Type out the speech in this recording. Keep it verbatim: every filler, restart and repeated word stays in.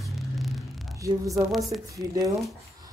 Je vous envoie cette vidéo.